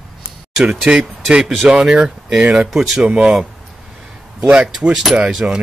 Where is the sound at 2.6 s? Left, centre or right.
Centre.